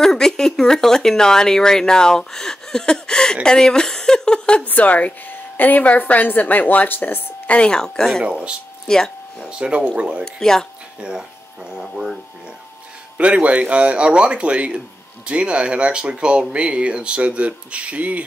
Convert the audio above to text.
We're being really naughty right now. I'm sorry. Any of our friends that might watch this. Anyhow, go ahead. They know us. Yeah. Yes, they know what we're like. Yeah. Yeah. Yeah. But anyway, ironically, Dina had actually called me and said that she